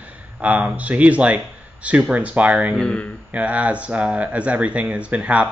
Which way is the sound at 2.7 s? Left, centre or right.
Centre.